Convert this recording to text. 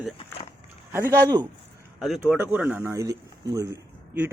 అది కాదు, అది తోటకూర నాన్న. ఇది ఇంగో ఇవి. ఈ.